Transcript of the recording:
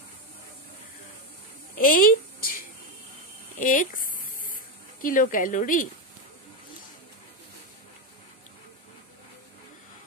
8x kilo calorie.